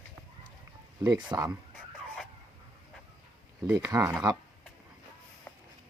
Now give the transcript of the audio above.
เลข3เลข5นะครับ